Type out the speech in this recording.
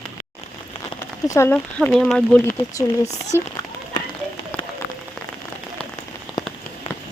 তো চলো, আমি আমার গলিতে চলে এসেছি।